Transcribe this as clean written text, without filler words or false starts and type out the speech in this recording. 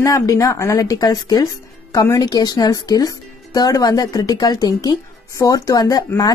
என்ன அப்படின்னா analytical skills, communicational skills, third வந்து critical thinking, fourth வந்து.